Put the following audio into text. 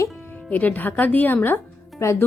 এটা ঢাকা দিয়ে আমরা প্রায় 2